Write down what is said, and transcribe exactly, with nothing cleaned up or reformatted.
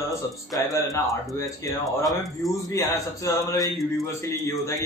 Subscriber है ना are to H के हैं और हमें व्यूज भी है ना सबसे ज्यादा, मतलब एक यूट्यूबर्स के लिए ये होता है कि।